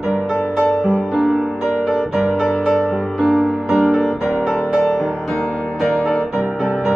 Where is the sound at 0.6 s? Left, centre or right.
Centre.